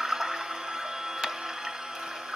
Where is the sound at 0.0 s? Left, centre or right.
Centre.